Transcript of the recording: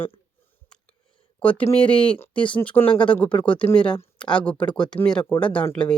కొత్తిమీర తీసించుకున్నాం కదా గుప్పెడు కొత్తిమీర, ఆ గుప్పెడు కొత్తిమీర కూడా దాంట్లో.